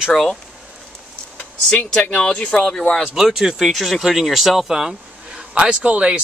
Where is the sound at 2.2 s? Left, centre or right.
Left.